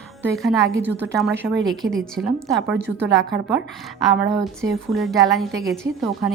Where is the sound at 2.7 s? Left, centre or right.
Right.